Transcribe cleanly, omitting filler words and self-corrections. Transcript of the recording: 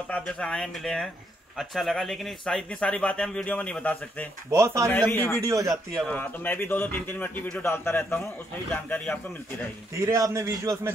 आप जैसे आए मिले हैं, अच्छा लगा, लेकिन इतनी सारी बातें हम वीडियो में नहीं बता सकते, बहुत सारी लंबी वीडियो हो जाती है वो। हाँ, तो मैं भी 2-2 3-3 मिनट की वीडियो डालता रहता हूँ, उसमें भी जानकारी आपको मिलती रहेगी। धीरे आपने विजुअल्स में।